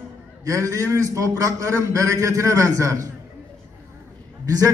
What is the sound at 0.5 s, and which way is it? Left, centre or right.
A man's voice, right.